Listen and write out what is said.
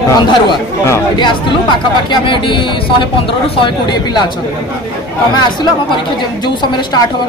ଅନ୍ଧାରୁଆ ଏଠି ଆସିଥିଲୁ। ପାଖାପାଖି ଆମେ ଏଠି 115ରୁ 120 ପିଲା ଅଛନ୍ତି। ଆମେ ଆସିଲୁ, ଆମ ପରୀକ୍ଷା ଯେଉଁ ସମୟରେ ଷ୍ଟାର୍ଟ ହେବା।